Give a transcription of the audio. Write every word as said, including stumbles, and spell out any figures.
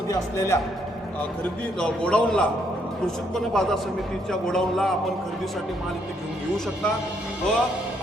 असलेल्या अ, खरेदी अ, गोडाऊनला, कृषी उत्पन्न बाजार समितीच्या गोडाऊनला आपण खरेदीसाठी माल इथे घेऊन येऊ शकता व.